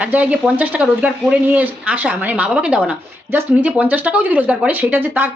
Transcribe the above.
এক জায়গায় গিয়ে 50 টাকা রোজগার করে নিয়ে আসা, মানে মা বাবাকে দেওয়া না, জাস্ট নিজে 50 টাকাও যদি রোজগার করে, সেটা যে তার।